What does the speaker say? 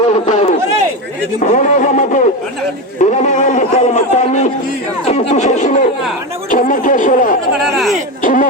రూపాయలు. మూడవ బహుమతి 20,000 రూపాయల మొత్తాన్ని కీర్తి శేషులు చెన్నకేశ్వర చిన్న.